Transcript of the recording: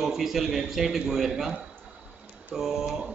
Official website है GoAir का। तो।